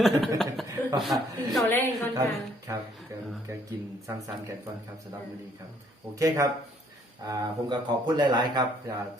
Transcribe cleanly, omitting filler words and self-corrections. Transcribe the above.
กินข้าวแลงก่อน ครับ ค่ะ ครับก็กินสังสรรค์กันก่อนครับสำหรับมื้อนี้ครับ โอเคครับ ผมก็ขอบคุณหลาย ๆ ครับ